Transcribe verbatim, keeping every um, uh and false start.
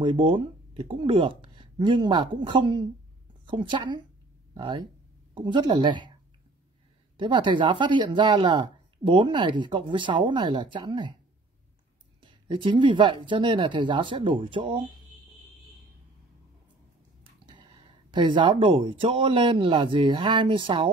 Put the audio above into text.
mười bốn thì cũng được, nhưng mà cũng không không chẵn. Đấy, cũng rất là lẻ. Thế và thầy giáo phát hiện ra là bốn này thì cộng với sáu này là chẵn này. Thế chính vì vậy cho nên là thầy giáo sẽ đổi chỗ. Thầy giáo đổi chỗ lên là gì? hai mươi sáu.